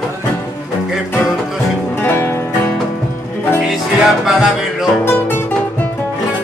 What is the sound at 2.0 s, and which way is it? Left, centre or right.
Music, left.